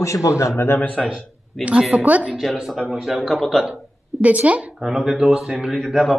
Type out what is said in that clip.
Și Bogdan mi-a dat mesaj. A făcut? Din ce a lăsat acolo și le-a aruncat pe toate. De ce? Că în loc de 200 ml de apă a